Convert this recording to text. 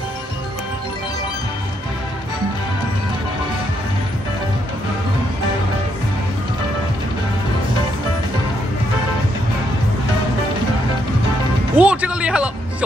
哦，这个厉害了，小。